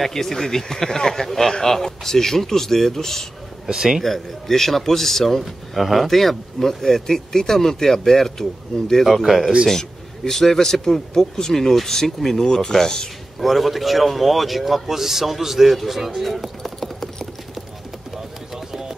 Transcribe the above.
Aqui esse dedinho. Ó, ó. Você junta os dedos. Assim? É, deixa na posição. Tenta manter aberto um dedo do outro. Assim. Isso daí vai ser por poucos minutos, 5 minutos. Ok. Agora eu vou ter que tirar o molde com a posição dos dedos, né?